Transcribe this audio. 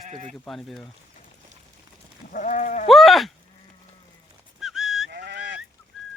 मस्तपैकी पाणी पितो.